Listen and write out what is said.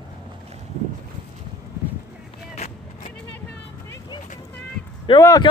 You're welcome.